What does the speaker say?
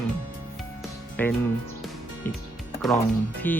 เป็น อีกกล่องที่